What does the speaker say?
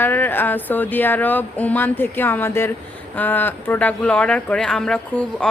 Saudi আরব, Oman থেকেও আমাদের প্রোডাক্টগুলো অর্ডার করে। আমরা খুব